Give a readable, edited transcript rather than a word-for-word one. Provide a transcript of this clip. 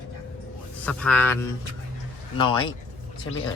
สะพานน้อย ใช่ไหมเอ่ย